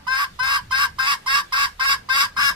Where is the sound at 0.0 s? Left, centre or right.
Centre.